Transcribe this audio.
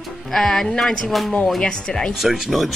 91 more yesterday. So it's 90.